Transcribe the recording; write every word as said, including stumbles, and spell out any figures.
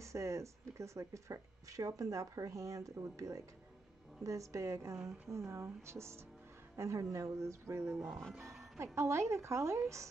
Is, because like if, her, if she opened up her hand, it would be like this big, and you know, just, and her nose is really long. Like, I like the colors.